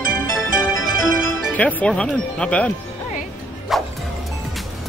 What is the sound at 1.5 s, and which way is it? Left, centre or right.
Speech, centre.